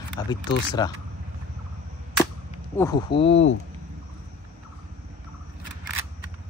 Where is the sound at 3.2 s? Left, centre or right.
Left.